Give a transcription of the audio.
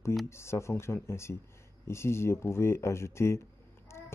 Puis ça fonctionne ainsi. Ici, je pouvais ajouter.